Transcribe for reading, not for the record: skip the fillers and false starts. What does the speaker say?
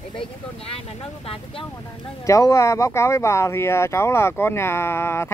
Cháu báo cáo với bà thì cháu là con nhà.